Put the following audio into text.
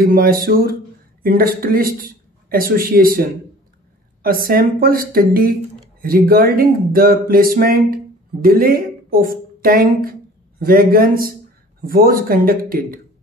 Mysore Industrialists Association. A sample study regarding the placement delay of tank wagons was conducted.